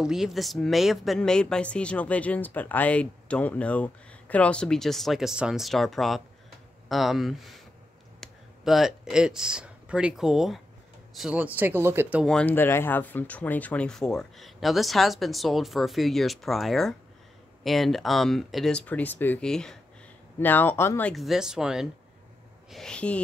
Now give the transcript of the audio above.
Believe this may have been made by Seasonal Visions, but I don't know. Could also be just like a Sunstar prop. But it's pretty cool. So let's take a look at the one that I have from 2024. Now this has been sold for a few years prior, and it is pretty spooky. Now, unlike this one, he